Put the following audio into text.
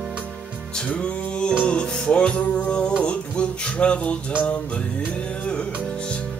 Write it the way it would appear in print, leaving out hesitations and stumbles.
Tool for the road will travel down the years.